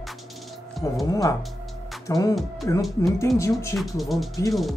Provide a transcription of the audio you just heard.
Bom, vamos lá. Então, eu não entendi o título, Vampiro.